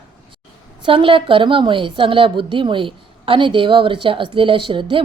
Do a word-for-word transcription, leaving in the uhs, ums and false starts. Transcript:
चांगल्या कर्मामुळे, चांगल्या बुद्धीमुळे आणि देवावरच्या असलेल्या श्रद्धेमुळे.